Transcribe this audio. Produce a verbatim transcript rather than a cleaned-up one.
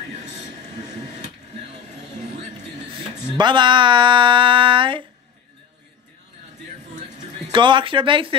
Bye-bye. Go extra bases.